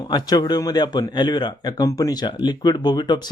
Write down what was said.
आजच्या व्हिडिओमध्ये आपण ॲलोवेरा या कंपनीच्या लिक्विड बोविटॉप.